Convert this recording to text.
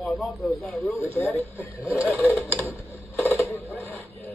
Climb up, there was no rules about it.